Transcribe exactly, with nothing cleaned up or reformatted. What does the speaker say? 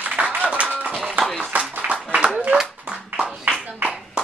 And Tracy. Where you at? Somewhere.